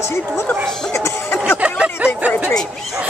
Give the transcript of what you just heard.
Look at that. He'll do anything for a treat.